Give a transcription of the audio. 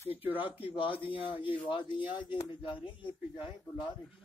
ये चुरा की वादियाँ, ये वादियाँ, ये नज़ारे, ये फिजाएं बुला रही।